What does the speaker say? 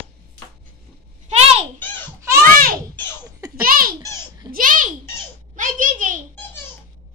Hey! Hey! J! J! My JJ!